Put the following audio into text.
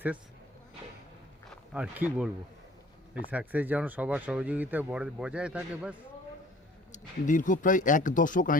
আর কি বলবো, এই সাকসেস যেন সবার সহযোগিতায় বজায় থাকে, বাস। দীর্ঘ প্রায় এক দশক।